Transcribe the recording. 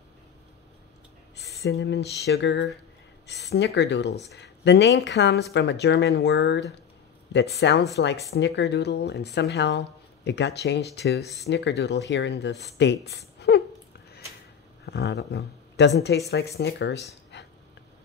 Cinnamon sugar snickerdoodles. The name comes from a German word that sounds like snickerdoodle, and somehow it got changed to snickerdoodle here in the States. I don't know. Doesn't taste like Snickers.